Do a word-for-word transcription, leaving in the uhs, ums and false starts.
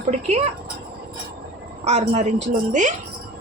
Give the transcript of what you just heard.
ఇప్పటికి ఆరున్నర ఇంచులు ఉంది.